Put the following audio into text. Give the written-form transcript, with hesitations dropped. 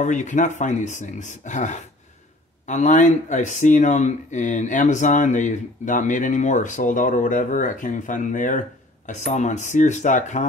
However, you cannot find these things. Online, I've seen them in Amazon. They're not made anymore or sold out or whatever. I can't even find them there. I saw them on Sears.com.